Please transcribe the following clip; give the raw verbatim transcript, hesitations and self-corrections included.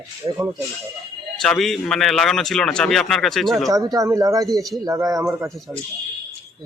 এখনো চাবিটা আছে। চাবি মানে লাগানো ছিল না, চাবি আপনার কাছেই ছিল? না, চাবিটা আমি লাগাই দিয়েছি, লাগাই আমার কাছে চাবিটা।